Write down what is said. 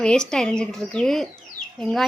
வேஸ்ட்டாக எரிஞ்சுக்கிட்டு இருக்கு. வெங்காயம்.